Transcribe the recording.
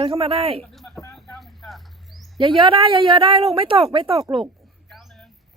ดินเข้ามาได้ เยอะๆได้เยอะๆได้ลูกไม่ตกไม่ตกลูก